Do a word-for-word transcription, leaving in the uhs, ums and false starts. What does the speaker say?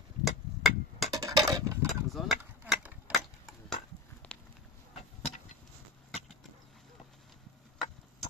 Unaona?